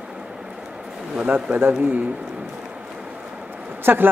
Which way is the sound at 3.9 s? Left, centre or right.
Right.